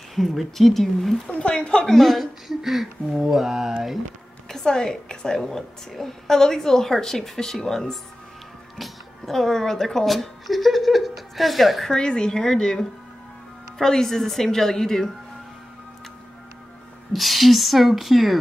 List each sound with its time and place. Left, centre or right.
0.1 s speech: centre
1.3 s a woman's voice: centre
2.0 s speech: centre
4.5 s a woman's voice: centre
11.9 s a woman's voice: centre
17.1 s speech: centre